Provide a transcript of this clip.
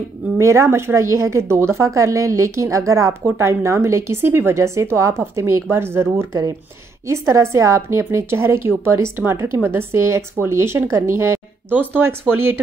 मेरा मशवरा ये है कि 2 दफ़ा कर लें, लेकिन अगर आपको टाइम ना मिले किसी भी वजह से तो आप हफ्ते में एक बार ज़रूर करें। इस तरह से आपने अपने चेहरे के ऊपर इस टमाटर की मदद से एक्सफोलिएशन करनी है। दोस्तों, एक्सफोलिएटर।